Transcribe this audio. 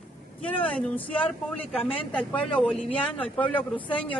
Quiero denunciar públicamente al pueblo boliviano, al pueblo cruceño.